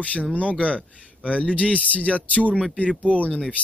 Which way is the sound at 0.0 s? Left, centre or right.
Left.